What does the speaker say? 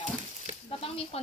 ก็ต้องมีคน